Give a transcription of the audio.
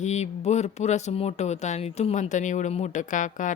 ही भरपूर असं मोठं होतं आणि तुम्ही म्हणता एवढं मोठं का?